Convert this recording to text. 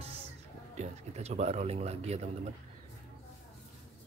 Kemudian kita coba rolling lagi ya teman-teman.